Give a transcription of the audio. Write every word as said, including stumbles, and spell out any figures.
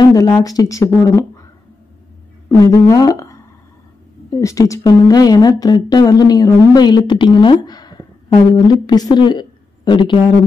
இந்த lock stitch போடணும். மெதுவாக ஸ்டிச் பண்ணுங்கள். ஏன்னா த்ரெட்டை வந்து நீங்கள் ரொம்ப இழுத்துட்டிங்கன்னா அது வந்து பிசுறு அடிக்க ஆரம்பிக்கும்.